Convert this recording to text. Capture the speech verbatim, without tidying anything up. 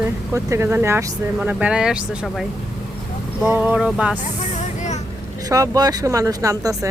কোত্থেকে জানি আসছে, মানে বেড়ায় আসছে সবাই। বড় বাস, সব বয়স্ক মানুষ নামতাছে।